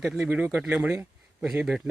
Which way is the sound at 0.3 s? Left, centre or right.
Right.